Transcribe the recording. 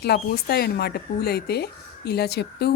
ఇట్లా పూస్తాయి అన్నమాట పూలైతే. ఇలా చెప్తూ.